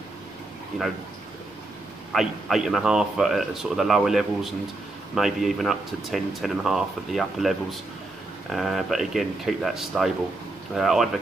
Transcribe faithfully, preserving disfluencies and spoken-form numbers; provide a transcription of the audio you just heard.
You know, eight, eight and a half at, at sort of the lower levels, and maybe even up to ten, ten and a half at the upper levels. Uh, but again, keep that stable. Uh, I